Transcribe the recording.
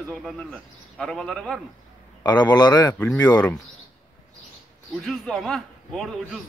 Zorlanırlar. Arabaları var mı? Arabaları bilmiyorum. Ucuzdu ama orada ucuz.